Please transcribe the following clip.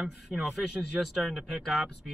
You know, fishing's just starting to pick up. It's been